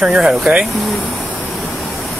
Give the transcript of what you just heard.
Turn your head, okay? Mm-hmm.